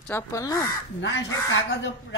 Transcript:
ଚପଲ ନା? ନା, ସେ କାଗଜ।